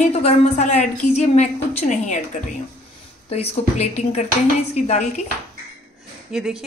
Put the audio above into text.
तो गरम मसाला ऐड कीजिए, मैं कुछ नहीं ऐड कर रही हूँ। तो इसको प्लेटिंग करते हैं इसकी दाल की। ये देखिए।